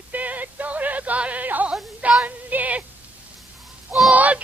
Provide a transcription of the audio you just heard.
배돌 갈란단디.